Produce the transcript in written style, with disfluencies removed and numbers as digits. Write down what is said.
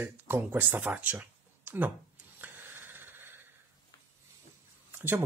con questa faccia. No. Diciamo.